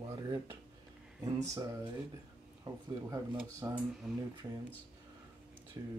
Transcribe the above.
Water it inside. Hopefully it'll have enough sun and nutrients to